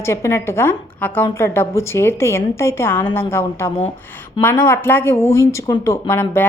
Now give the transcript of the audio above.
చెప్పినట్టుగా అకౌంట్లో డబ్బు చేరితే ఎంతైతే ఆనందంగా ఉంటామో, మనం అట్లాగే ఊహించుకుంటూ మనం.